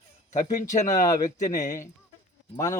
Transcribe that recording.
తప్పించిన వ్యక్తిని మనం.